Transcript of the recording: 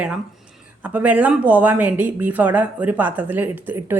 വേണം. അപ്പോൾ വെള്ളം പോവാൻ വേണ്ടി ബീഫ് അവിടെ ഒരു പാത്രത്തിൽ ഇട്ട്.